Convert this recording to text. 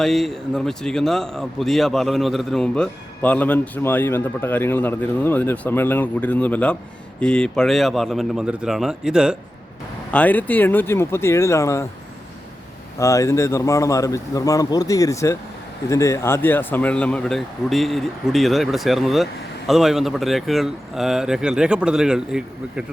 നിർമ്മിച്ചിരിക്കുന്ന പുതിയ പാർലമെൻറ്റ് മന്ദിരത്തിന് മുമ്പ് പാർലമെൻറ്റുമായി ബന്ധപ്പെട്ട കാര്യങ്ങൾ നടന്നിരുന്നതും അതിന്റെ സമ്മേളനങ്ങൾ കൂടിയിരുന്നതുമെല്ലാം ഈ പഴയ പാർലമെൻറ്റ് മന്ദിരത്തിലാണ്. ഇത് 1837-ലാണ് ഇതിന്റെ നിർമ്മാണം പൂർത്തീകരിച്ച് ഇതിന്റെ ആദ്യ സമ്മേളനം ഇവിടെ കൂടിയത്, ഇവിടെ ചേർന്നത്. അതുമായി ബന്ധപ്പെട്ട രേഖപ്പെടുത്തലുകൾ ഈ കെട്ടിട.